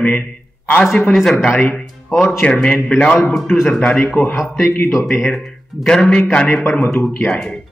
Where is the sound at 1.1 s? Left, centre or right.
Centre.